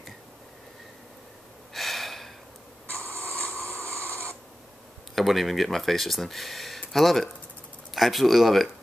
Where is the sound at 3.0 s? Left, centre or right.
Left.